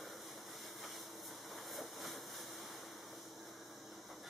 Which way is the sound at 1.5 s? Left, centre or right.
Centre.